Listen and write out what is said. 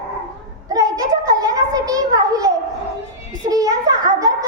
रयतेच्या कल्याणासाठी वाहिले. स्त्रियांचा आदर.